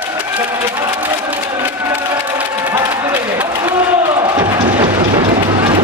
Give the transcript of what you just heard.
자, 우리 박수.